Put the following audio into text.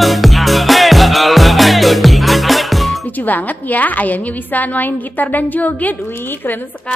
Lucu banget ya, ayamnya bisa main gitar dan joget. Wih, keren sekali.